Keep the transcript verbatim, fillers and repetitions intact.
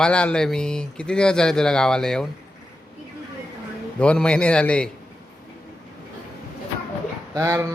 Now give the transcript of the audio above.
गावाला आलोय मी. किती दिवस झाले तुला गावाला येऊन? दोन महिने झाले. तर.